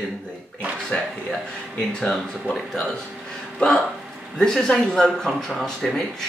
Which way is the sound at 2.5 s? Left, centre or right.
Centre.